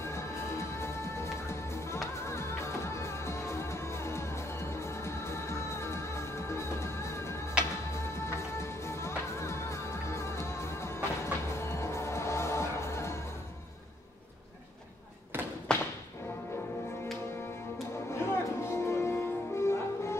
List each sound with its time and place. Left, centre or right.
0.0 s music: left
15.3 s thump: right
15.7 s tap: centre
18.1 s music: left